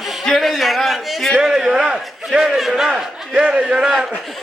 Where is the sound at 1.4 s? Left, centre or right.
Centre.